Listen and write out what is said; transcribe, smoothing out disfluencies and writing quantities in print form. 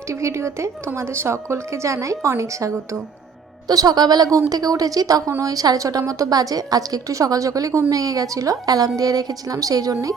একটি ভিডিওতে তোমাদের সকলকে জানাই অনেক স্বাগত। তো সকালবেলা ঘুম থেকে উঠেছি তখন ওই 6:30 মতো বাজে। আজকে একটু সকাল সকালই ঘুম ভেঙে গেছিলো, অ্যালার্ম দিয়ে রেখেছিলাম সেই জন্যেই।